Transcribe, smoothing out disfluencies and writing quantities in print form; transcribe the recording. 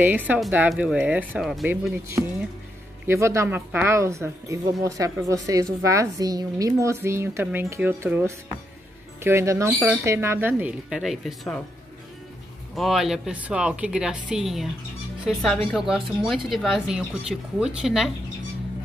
Bem saudável essa, ó, bem bonitinha. E eu vou dar uma pausa e vou mostrar pra vocês o vasinho, mimosinho também que eu trouxe, que eu ainda não plantei nada nele. Pera aí, pessoal. Olha, pessoal, que gracinha. Vocês sabem que eu gosto muito de vasinho cuticute, né?